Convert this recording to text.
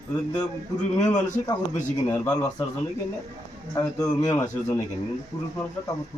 পুরুষ মেয়ে মানুষই কাপড় বেশি কিনে, আর বাল বাচ্চার জন্য কিনে, আমি তো মেয়ে মানুষের জন্য কিনি, কিন্তু পুরুষ মানুষরা কাপড়।